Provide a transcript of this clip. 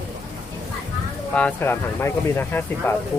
ปลาฉลามหางไหม้ก็มีนะ50 บาท